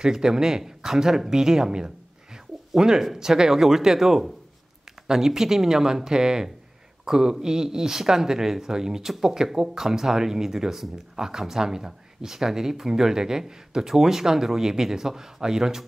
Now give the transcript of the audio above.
그렇기 때문에 감사를 미리 합니다. 오늘 제가 여기 올 때도 난 이 PD님한테 이 시간들에서 이미 축복했고 감사를 이미 누렸습니다. 아, 감사합니다. 이 시간들이 분별되게 또 좋은 시간으로 예비돼서 이런 축복.